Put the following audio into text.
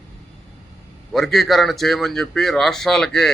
వర్గీకరణ చేయమని చెప్పి రాష్ట్రాలకే.